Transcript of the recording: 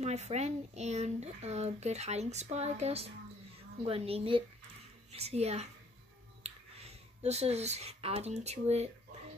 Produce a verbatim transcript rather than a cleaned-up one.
My friend and a good hiding spot, I guess. I'm gonna name it. So yeah, this is adding to it.